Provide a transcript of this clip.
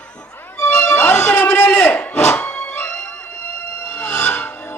ಯಾರಿದ್ದಾರೆ ಮನೆಯಲ್ಲಿ?